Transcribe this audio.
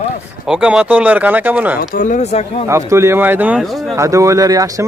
Aka, motorlari qanaqa buni? Motorlari zakon. Avtol yemaydimi? Ходовой lari yaxshimi?